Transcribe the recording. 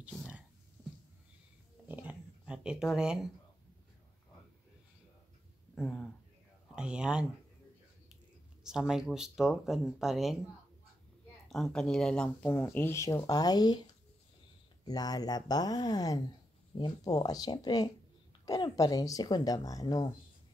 Original. Ayan. At ito rin. Ayan. Sa may gusto, ganun pa rin. Ang kanila lang pong issue ay lalaban. Yan po. At syempre, ganun pa rin, segunda mano.